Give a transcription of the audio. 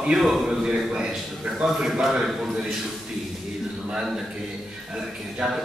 Io volevo dire questo, per quanto riguarda le polveri sottili, la domanda che ha già.